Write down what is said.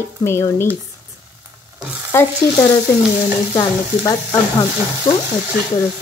Mayonnaise. अच्छी तरह से मेयोनीज डालने के बाद अब हम इसको अच्छी तरह से।